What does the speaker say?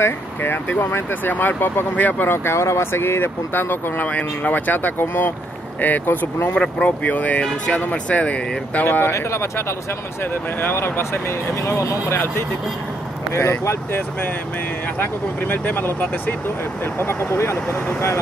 Que antiguamente se llamaba el Papa con Bujía, pero que ahora va a seguir despuntando en la bachata como con su nombre propio de Luciano Mercedes. El exponente de la bachata, Luciano Mercedes, ahora va a ser mi nuevo nombre artístico, lo cual me arranco con el primer tema de los platecitos, el Papa con Bujía, lo pueden buscar en la